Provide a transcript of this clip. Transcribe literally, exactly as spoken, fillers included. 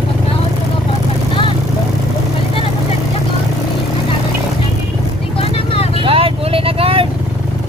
Pagkaon ko daw palitan. Palitan na ko siya ko. Pumili na dagat siya. Di ko na ma. Guard, uli na guard.